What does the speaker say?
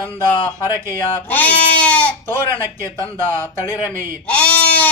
ತಂದ ಹರಕೆಯ ಕುರಿ, ತೋರಣಕ್ಕೆ ತಂದ ತಳಿರಮೇಯಿತು.